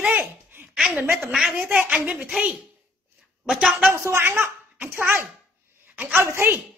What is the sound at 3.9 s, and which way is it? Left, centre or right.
Speech, right.